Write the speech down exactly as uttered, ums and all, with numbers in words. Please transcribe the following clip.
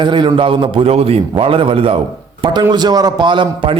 മേഖലയിലുണ്ടാകുന്ന പുരോഗതിയും വളരെ വലുതാകും. പട്ടംകുളിച്ചപാറ പാലം പണി.